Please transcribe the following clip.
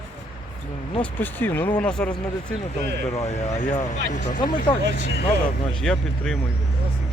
Да, у нас постійно, ну вона зараз медицину там збирає, а я тут. А ми так, треба, значить, я підтримую.